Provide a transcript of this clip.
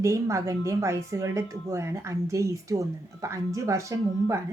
മകന്റെയും വയസ്സുകളുടെ തുകയാണ് 5:1. അപ്പോൾ 5 വർഷം മുമ്പാണ്.